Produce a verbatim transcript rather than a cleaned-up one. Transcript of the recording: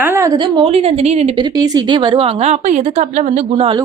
நாள் ஆகுது. மௌலி நந்தினி ரெண்டு பேரும் பேசிக்கிட்டே வருவாங்க. அப்ப எதுக்காப்புல வந்து குணாலும்.